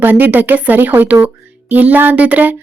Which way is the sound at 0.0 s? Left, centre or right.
Right.